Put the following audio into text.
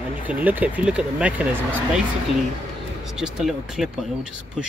And you can look at, if you look at the mechanism, it's basically, it's just a little clip on it, will just push.